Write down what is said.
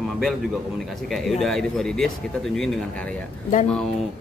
Mabel juga komunikasi kayak ya udah, it is what it is, kita tunjukin dengan karya. Dan mau.